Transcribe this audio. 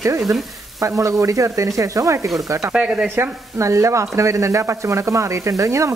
ഇതും മുളക് പൊടി ചേർത്തതിന് ശേഷം വഴറ്റി കൊടുക്കുക കേട്ടോ. അപ്പോൾ ഏകദേശം നല്ല വാസന വരുന്നുണ്ട്, ആ പച്ചമുളക് മാറിയിട്ടുണ്ട്. ഇനി നമുക്ക്